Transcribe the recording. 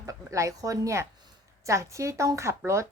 หลายคนเนี่ย จากที่ต้องขับรถ